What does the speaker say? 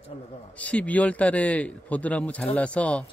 12월 달에 버드나무 잘라서.